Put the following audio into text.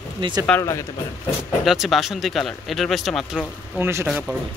নিচে পারও লাগাতে পারেন। এটা হচ্ছে বাসন্তী কালার, এটার প্রাইসটা মাত্র 1900 টাকা পড়বে।